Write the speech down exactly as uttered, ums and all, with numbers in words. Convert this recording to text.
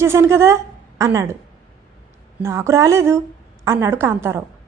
చేశాను కదా అన్నాడు. నాకు రాలేదు అన్నాడు కాంతారావు.